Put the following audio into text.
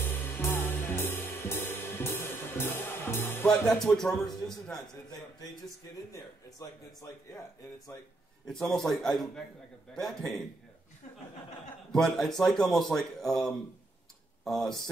But that's what drummers do sometimes. They just get in there. It's like, yeah, and it's like, it's almost like back pain. Yeah. But it's like almost like.